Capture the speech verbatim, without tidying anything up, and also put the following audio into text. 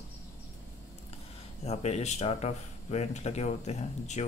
यहाँ पे startup went लगे होते हैं। जो।